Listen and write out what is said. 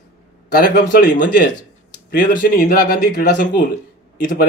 कार्यक्रमस्थळी म्हणजेच प्रियदर्शिनी इंदिरा गांधी क्रीडा संकुल इथं.